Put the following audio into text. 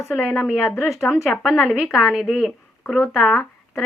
మీ అదృష్టం చెప్పనలివి కానిది. కృత.